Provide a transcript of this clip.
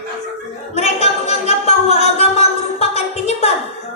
Mereka menganggap bahwa agama merupakan penyebab.